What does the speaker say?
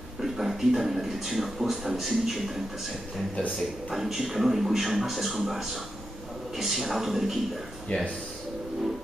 Ripartita nella direzione opposta alle 16:37. 37. All'incirca l'ora in cui Sean Mars è scomparso. Che sia l'auto del killer. Yes.